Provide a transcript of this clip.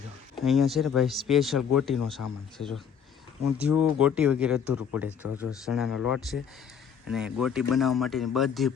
અહીંયા છે ને ભાઈ, સ્પેશિયલ ગોટીનો સામાન છે. જો, ઊંધિયું ગોટી વગેરે અધૂરું પડે. જો, ચણાનો લોટ છે અને ગોટી બનાવવા માટેની બધી.